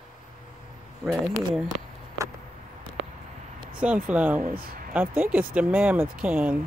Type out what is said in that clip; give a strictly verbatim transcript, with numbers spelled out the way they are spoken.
Right here. Sunflowers. I think it's the mammoth kind.